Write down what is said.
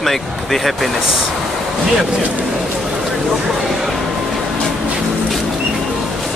Make the happiness. Нет, нет.